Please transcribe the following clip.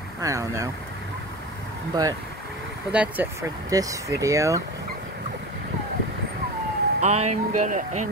I don't know. But, well, that's it for this video. I'm gonna end.